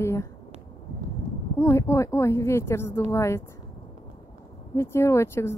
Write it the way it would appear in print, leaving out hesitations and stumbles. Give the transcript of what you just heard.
Ой, ой, ой, ветер сдувает. Ветерочек.